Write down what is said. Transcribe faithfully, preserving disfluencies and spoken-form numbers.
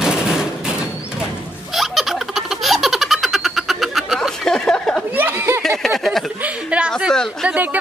রাসেল। তো দেখতে।